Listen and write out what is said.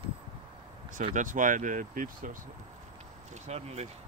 So that's why the beeps so suddenly.